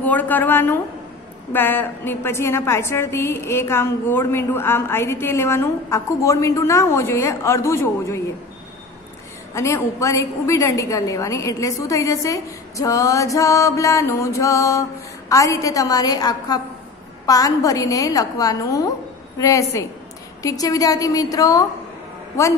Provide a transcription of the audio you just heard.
ગોળ કરવાનું, પછી એના પાછળથી એક આમ ગોળ મીંડું આમ આ રીતે લેવાનું. આખું ગોળ મીંડું ના હોવું જોઈએ, અડધું જ હોવું જોઈએ. અને ઉપર એક ઊભી દંડી કરી લેવાની, એટલે શું થઈ જશે? જ ઝબલાનું જ. આ રીતે તમારે આખા પાન ભરીને લખવાનું રહેશે. ઠીક છે વિદ્યાર્થી મિત્રો?